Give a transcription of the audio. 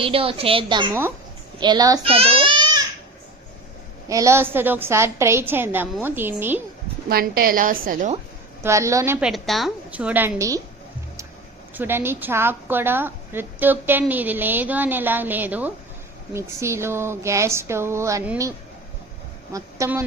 Video చేద్దాము, ఎలా వస్తుందో ఒకసారి ట్రై చేద్దాము. దీన్ని వంట ఎలా వస్తుందో త్వరలోనే పెడతా, చూడండి. చూడండి, చాక్ కూడా ప్రతి ఒక్కటి అండి, ఇది లేదు అని ఎలా లేదు. మిక్సీలు, గ్యాస్ స్టవ్ అన్నీ మొత్తం.